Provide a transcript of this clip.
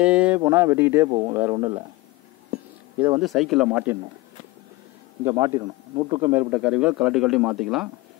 போனால் வெட்டிக்கிட்டே போகும், வேறு ஒன்றும் இல்லை. இதை வந்து சைக்கிளில் மாட்டிடணும், இங்கே மாட்டிடணும். 100க்கும் மேற்பட்ட கருவிகள் கழட்டி கழட்டி மாற்றிக்கலாம்.